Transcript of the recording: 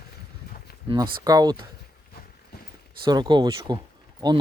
На скаут сороковочку.